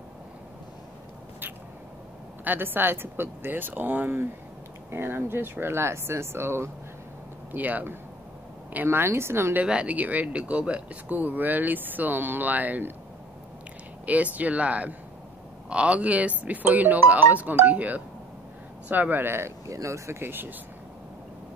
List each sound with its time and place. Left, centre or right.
2.4 s speech: right
7.5 s speech: right
9.6 s speech: centre
14.0 s speech: right
19.7 s speech: right